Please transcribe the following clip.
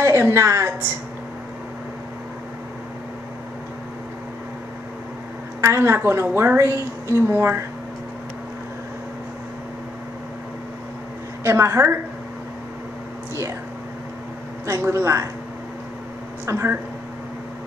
I am not going to worry anymore. Am I hurt? Yeah. I ain't gonna lie. I'm hurt.